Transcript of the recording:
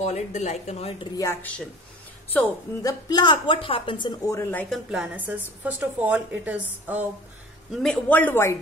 Call it the lichenoid reaction. So the plaque, what happens in oral lichen planus is, first of all, it is worldwide.